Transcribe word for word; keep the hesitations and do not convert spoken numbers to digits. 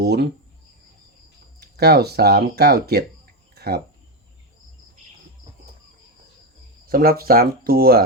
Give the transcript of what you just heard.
นย์ เก้าสามเก้าเจ็ดครับ สำหรับ สาม ตัว